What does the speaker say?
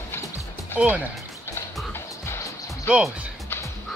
1, 2.